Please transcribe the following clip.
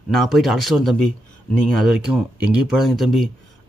நான் போயிட்டு அழைச்சிட்டு வரேன் தம்பி. நீங்கள் அது வரைக்கும் எங்கேயும் போகாதீங்க தம்பி.